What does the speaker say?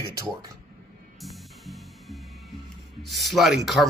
Megatorque. Sliding carbon.